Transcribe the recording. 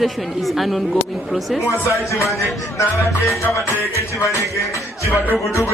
Is an ongoing process. N'abateeka bateeke kibanyige kibadugudugu.